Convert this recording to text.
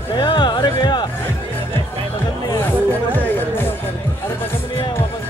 गया, अरे गया, पसंद नहीं आया, अरे पसंद नहीं आया वापस।